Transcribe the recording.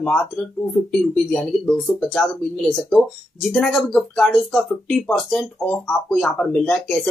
मात्र 250 रुपीज यानी कि 250 रुपीज में ले सकते हो। जितना का भी गिफ्ट कार्ड है उसका 50% ऑफ आपको यहाँ पर मिल रहा है। कैसे?